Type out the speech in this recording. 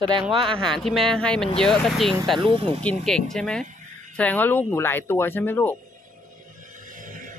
แสดงว่าอาหารที่แม่ให้มันเยอะก็จริง แต่ลูกหนูกินเก่งใช่ไหมแสดงว่าลูกหนูหลายตัวใช่ไหมลูก?